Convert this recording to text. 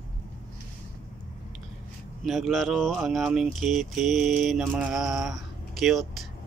Naglaro ang aming kitty na mga cute.